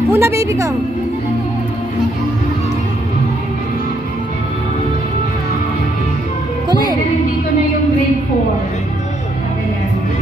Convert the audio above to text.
Una, baby ko. Pwede rin dito na yung grade 4. Ayan.